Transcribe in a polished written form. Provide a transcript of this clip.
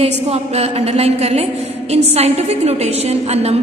इसको आप अंडरलाइन कर लें। In scientific notation a number।